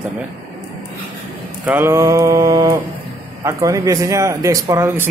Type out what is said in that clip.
Ya. Kalau aqua ini biasanya diekspor.